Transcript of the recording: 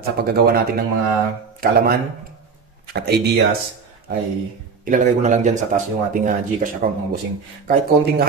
Sa paggagawa natin ng mga kaalaman at ideas ay ilalagay ko na lang dyan sa taas yung ating GCash account, mga bossing. Kahit konting